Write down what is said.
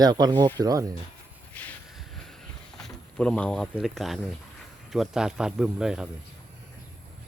แล้วก้อนงบอยู่เนาะนี่ ผู้รับเหมาครับในรายการนี่ จวดจาดฟาดบึ้มเลยครับนี่